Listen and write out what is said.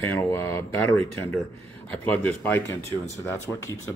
Panel battery tender I plug this bike into, and so that's what keeps the